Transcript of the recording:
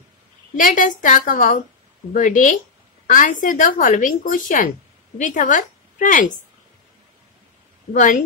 Let us talk about birthday. Answer the following question with our friends. 1.